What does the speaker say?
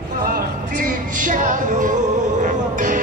Partigiano.